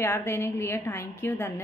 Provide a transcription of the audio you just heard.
प्यार देने के लिए thank you, धन्यवाद।